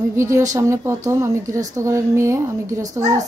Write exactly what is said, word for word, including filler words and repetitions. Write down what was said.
আমি ভিডিওর সামনে প্রথম, আমি গৃহস্থ ঘরের মেয়ে, আমি গৃহস্থ ঘরের।